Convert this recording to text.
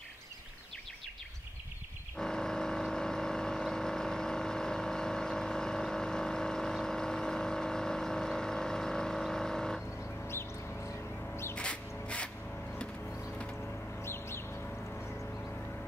(no speech)